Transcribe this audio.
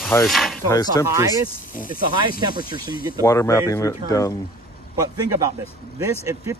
Highest temperatures. It's the highest temperature, so you get the water mapping down. But think about this. This at 50.